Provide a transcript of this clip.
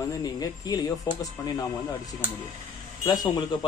வந்து நீங்கள் கீழேயோ ஃபோக்கஸ் பண்ணி நாம் வந்து அடிச்சுக்க முடியும். ப்ளஸ் உங்களுக்கு.